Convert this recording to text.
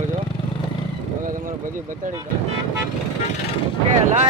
છો. હવે તમારે બધી બતાડી દઉં. ઓકે.